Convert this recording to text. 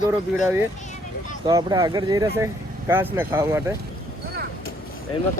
દોરો પીવડાવીએ. તો આપણે આગળ જઈ રહેશે ઘાસ ને ખાવા માટે. એમાં.